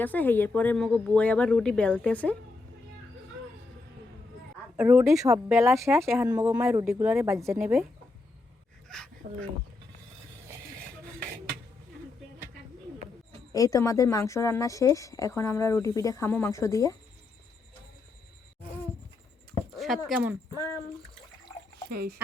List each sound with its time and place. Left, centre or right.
0.0 s speech: centre
4.8 s speech: centre
13.5 s speech: centre
19.7 s speech: centre
21.8 s speech: right